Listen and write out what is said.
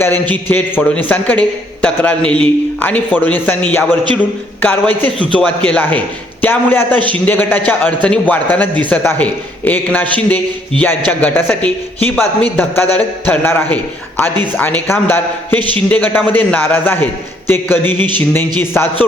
अधिकाऱ्यांची थेट फडणवीसांकडे तक्रार नेली आणि फडणवीसांनी यावर चिडून कारवाईचे सूचोवाद केला आहे. त्यामुळे आता शिंदे गटाच्या अडचणी वाढताना दिसत आहे. एकनाथ शिंदे यांच्या गटासाठी ही बातमी धक्कादायक ठरणार आहे. आधीच अनेक आमदार हे शिंदे गटामध्ये नाराज आहेत. ते कधीही शिंदेची साथ सोडून.